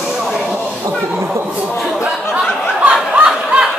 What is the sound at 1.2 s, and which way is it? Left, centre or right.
Speech, right.